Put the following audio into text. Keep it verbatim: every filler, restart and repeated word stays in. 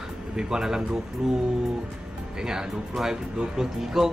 Lebih kurang dalam dua puluh, tak ingat lah, dua puluh, dua puluh tiga.